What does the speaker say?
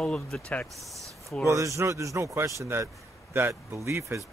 All of the texts for... Well, there's no question that that belief has